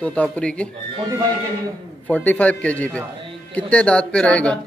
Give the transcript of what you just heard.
तोतापुरी की? 45 kg पे। कितने दांत पे रहेगा?